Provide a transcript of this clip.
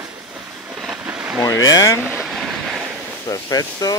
Muy bien. Perfecto.